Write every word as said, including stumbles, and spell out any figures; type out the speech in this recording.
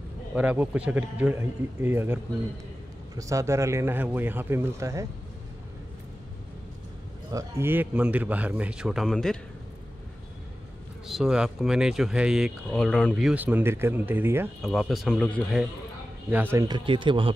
और आपको कुछ अगर जो अगर प्रसाद वगैरह लेना है वो यहाँ पे मिलता है। ये एक मंदिर बाहर में है, छोटा मंदिर। सो, आपको मैंने जो है ये एक all round view इस मंदिर का दे दिया। अब वापस हम लोग जो है जहाँ से एंटर किए थे वहाँ।